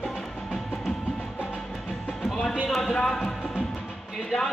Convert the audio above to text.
ख़वातीन हज़रात, एजाज़।